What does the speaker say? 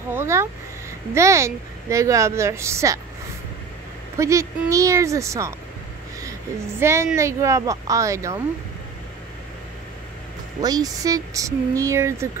Hold down. Then they grab their self, put it near the song. Then they grab an item, place it near the